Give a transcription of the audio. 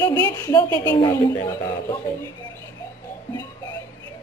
Beach daw titingnan. Malapit na yung matapos eh.